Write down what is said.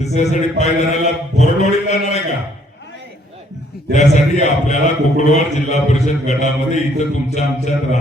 दुसऱ्यासाठी पाय धरायला भोरडवाडीला जाणार आहे का? त्यासाठी आपल्याला कुकडवाड जिल्हा परिषद गटामध्ये इथं तुमच्या आमच्यात.